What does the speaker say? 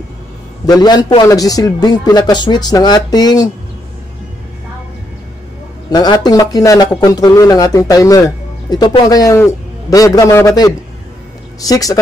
Dahil yan po ang nagsisilbing pinaka-switch ng ating makina na kukontrolin ng ating timer. Ito po ang kanyang diagram mga kapatid. 6.